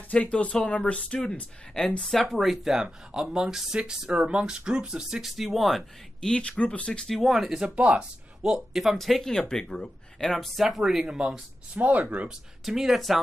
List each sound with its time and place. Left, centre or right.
0.1 s speech: left
2.0 s speech: centre
5.2 s speech: centre
6.2 s speech: centre
6.9 s speech: centre
7.2 s speech: centre
7.7 s speech: right
8.5 s speech: centre
10.6 s speech: centre
11.7 s speech: right
12.3 s speech: centre